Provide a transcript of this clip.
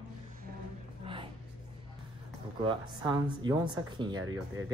はい、僕は4作品やる予定で。